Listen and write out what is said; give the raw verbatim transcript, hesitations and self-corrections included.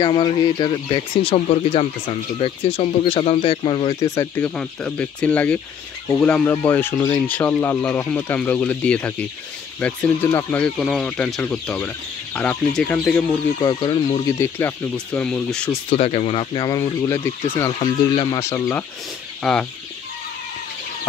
আমার এটার ভ্যাকসিন সম্পর্কে জানতে চান, তো ভ্যাকসিন সম্পর্কে সাধারণত এক মাস বয়স থেকে চার থেকে পাঁচটা ভ্যাকসিন লাগে। ওগুলো আমরা বয়স অনুযায়ী ইনশাআল্লাহ আল্লাহ রহমতে আমরা ওগুলো দিয়ে থাকি। ভ্যাকসিনের জন্য আপনাকে কোনো টেনশন করতে হবে না। আর আপনি যেখান থেকে মুরগি ক্রয় করেন, মুরগি দেখলে আপনি বুঝতে পারেন মুরগির সুস্থতা কেমন। আপনি আমার মুরগিগুলো দেখতেছেন, আলহামদুলিল্লাহ মাশাআল্লাহ। আহ।